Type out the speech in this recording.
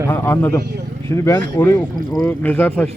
Ha, anladım. Şimdi ben orayı o mezar taşı.